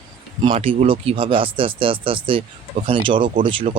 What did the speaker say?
মাটিগুলো কীভাবে আস্তে আস্তে আস্তে আস্তে ওখানে জড়ো করেছিল।